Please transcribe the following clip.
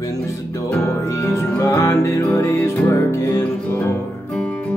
Opens the door, he's reminded what he's working for.